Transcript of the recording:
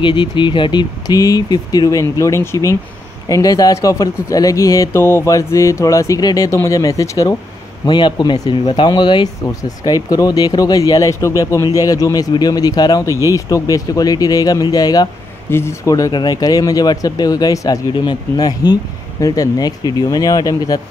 kg 330 350 रुपये including shipping. And guys आज का ऑफर कुछ अलग ही है, तो ऑफर थोड़ा सीक्रेट है, तो मुझे मैसेज करो, वहीं आपको मैसेज में बताऊंगा गाइस। और सब्सक्राइब करो। देख रहे हो गाइस ये वाला स्टॉक भी आपको मिल जाएगा जो मैं इस वीडियो में दिखा रहा हूँ, तो यही stock best quality रहेगा, मिल जाएगा। जिस जिसको ऑर्डर करना है करे मुझे व्हाट्सएप पे। गाइस आज की वीडियो में इतना ही, मिलता है नेक्स्ट वीडियो में नया आइटम के साथ।